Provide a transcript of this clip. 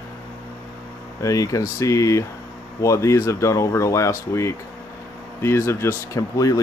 And you can see what these have done over the last week. These have just completely